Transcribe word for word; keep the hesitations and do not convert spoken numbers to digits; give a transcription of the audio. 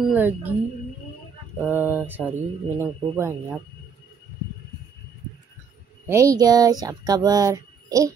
Lagi. Uh, sorry, minumku banyak. Hey guys, apa kabar? Eh.